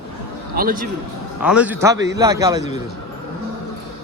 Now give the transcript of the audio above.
Alıcı bir. Alıcı tabii, illa ki alıcı bilir.